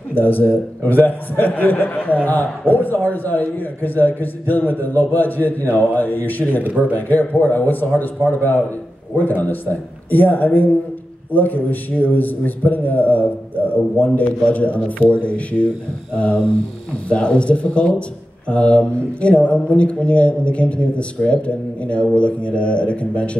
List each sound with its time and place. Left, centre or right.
0.1 s a man's voice: left